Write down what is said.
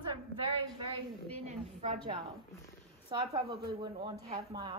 Are very, very thin and fragile. So I probably wouldn't want to have my